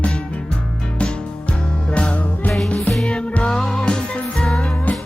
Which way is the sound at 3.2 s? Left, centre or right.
Left.